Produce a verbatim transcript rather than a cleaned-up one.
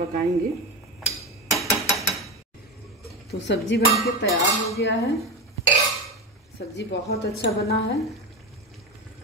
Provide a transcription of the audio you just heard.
पकाएंगे। तो सब्जी बनके तैयार हो गया है। सब्जी बहुत अच्छा बना है।